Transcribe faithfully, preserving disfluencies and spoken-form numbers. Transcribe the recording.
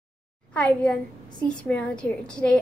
Hi everyone, Cece Maryland here. Today.